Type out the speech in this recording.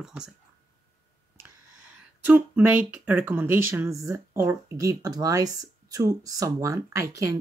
Français. To make recommendations or give advice to someone, I can.